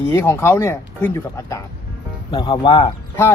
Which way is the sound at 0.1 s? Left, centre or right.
Centre.